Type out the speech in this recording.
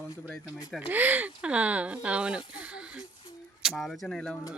వంతు ప్రయత్నం అయితే అది. అవును. మా ఆలోచన ఎలా ఉందో.